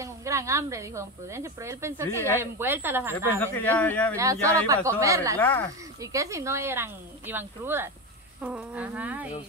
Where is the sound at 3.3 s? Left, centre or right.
Centre.